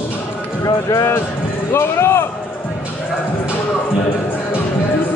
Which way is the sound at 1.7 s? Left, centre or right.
Left.